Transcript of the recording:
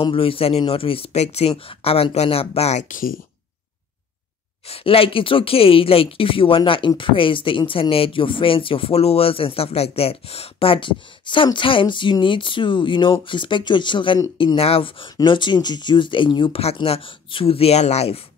Moloisane not respecting abantwana bakhe. Like, it's okay, like, if you wanna impress the internet, your friends, your followers and stuff like that. But sometimes you need to, you know, respect your children enough not to introduce a new partner to their life.